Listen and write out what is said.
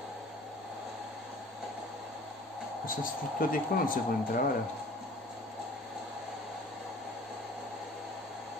Questa struttura di qua non si può entrare.